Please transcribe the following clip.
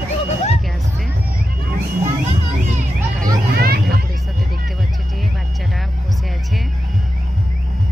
থেকে আসছে। ঠাকুরের সাথে দেখতে পাচ্ছ যে বাচ্চারা বসে আছে।